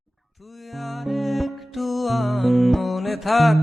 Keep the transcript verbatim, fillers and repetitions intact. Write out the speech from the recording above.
তুই আর একটু মনে থাক।